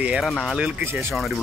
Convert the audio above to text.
ഏറെ നാളുകൾക്ക് ശേഷമാണ് ഒരു